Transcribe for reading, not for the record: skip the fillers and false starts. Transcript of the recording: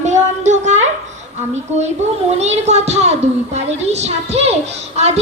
অন্ধকার। আমি কইব মনের কথা দুই পারেরই সাথে। আধে।